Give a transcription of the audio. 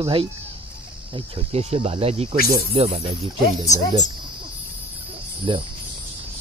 भाई, छोटे से बालाजी को दो, दो बालाजी, चल दो, दो, दो, दो।